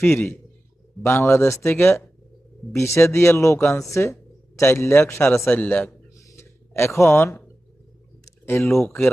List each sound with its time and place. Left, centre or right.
0.0 s speech: left
2.7 s speech: left
5.5 s a man's voice: left
6.1 s a sound: left
8.4 s speech: left